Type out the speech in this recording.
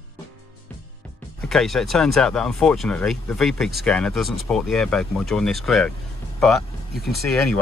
Okay, so it turns out that unfortunately the Veepeak scanner doesn't support the airbag module in this Clio, but you can see anyway